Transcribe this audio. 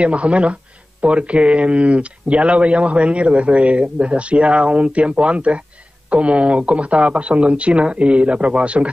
Más o menos, porque ya lo veíamos venir desde hacía un tiempo antes, cómo estaba pasando en China y la propagación que